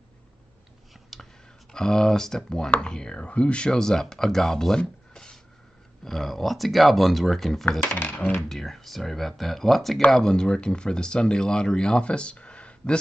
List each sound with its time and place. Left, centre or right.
1.1 s a sound: centre
1.7 s speech: centre
7.9 s coin: left
8.4 s speech: centre
10.1 s speech: centre